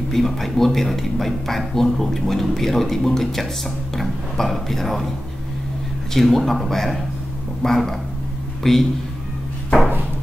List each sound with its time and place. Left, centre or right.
0.1 s a man's voice: centre
6.1 s a man's voice: centre